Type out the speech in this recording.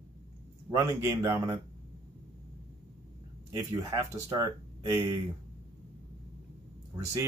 Running game dominant. If you have to start a receiver,